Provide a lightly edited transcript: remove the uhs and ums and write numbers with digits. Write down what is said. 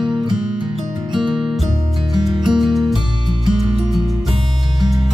(no speech)